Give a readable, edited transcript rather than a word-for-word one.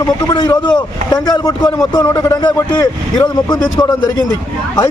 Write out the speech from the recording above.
మొక్కుబడి ఈరోజు టెంకాయలు కొట్టుకొని మొత్తం 101 టెంకాయ కొట్టి ఈరోజు మొక్కును తెచ్చుకోవడం జరిగింది.